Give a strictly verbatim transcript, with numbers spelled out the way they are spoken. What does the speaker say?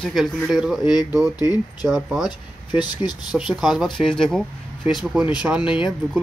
Calculate करो तो एक दो तीन चार पाँच। फेस की सबसे खास बात, फेस देखो, फेस पे कोई निशान नहीं है, बिल्कुल।